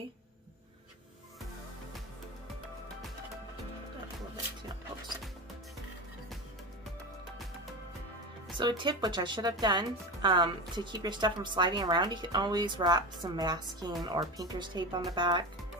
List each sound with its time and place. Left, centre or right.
8.5 s speech: centre